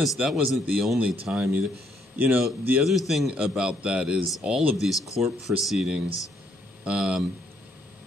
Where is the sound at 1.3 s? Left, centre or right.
Right.